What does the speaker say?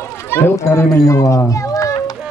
Elka Remeňová.